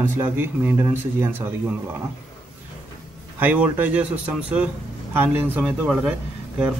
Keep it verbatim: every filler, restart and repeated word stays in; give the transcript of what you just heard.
മനസ്സിലാക്കി മെയിന്റനൻസ് ചെയ്യാൻ സാധിക്കും എന്നുള്ളതാണ്. High voltage systems handle ചെയ്യുന്ന സമയത്ത് വളരെ കെയർഫുൾ.